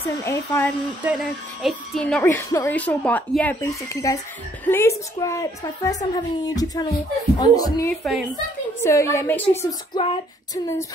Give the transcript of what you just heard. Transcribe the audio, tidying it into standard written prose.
A5, don't know, A15, not really sure, but yeah, basically guys, please subscribe. It's my first time having a YouTube channel on this new phone, so yeah, make sure you subscribe, turn those